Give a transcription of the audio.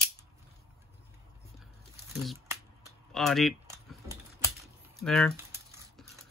His body there.